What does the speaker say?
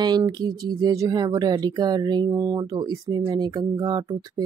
मैं इनकी चीज़ें जो हैं वो रेडी कर रही हूँ। तो इसमें मैंने कंघा, टूथपेस्ट।